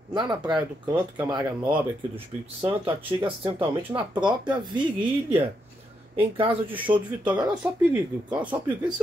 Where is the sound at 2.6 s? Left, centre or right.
Right.